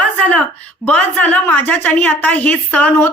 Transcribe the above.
बस झालं, बस झालं, माझ्याच्यानी आता हे सहन होत.